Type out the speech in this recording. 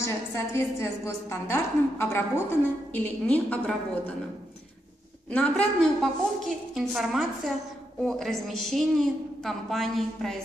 Соответствие с госстандартом, обработано или не обработано. На обратной упаковке информация о размещении компании.